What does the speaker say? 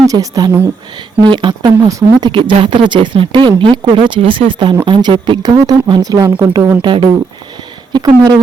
చేస్తాను, మీ అత్తమ్మ సుమతికి జాతర చేసినట్టే నీకు కూడా చేసేస్తాను అని చెప్పి గౌతమ్ మనసులో అనుకుంటూ ఉంటాడు. ఇక మరో.